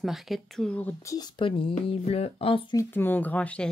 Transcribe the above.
Market toujours disponible. Ensuite, mon grand chéri.